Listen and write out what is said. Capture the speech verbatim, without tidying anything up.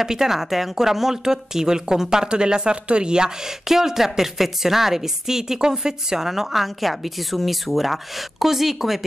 Capitanata è ancora molto attivo il comparto della sartoria, che oltre a perfezionare vestiti confezionano anche abiti su misura. Così come per